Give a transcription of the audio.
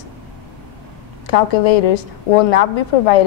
Calculators will not be provided.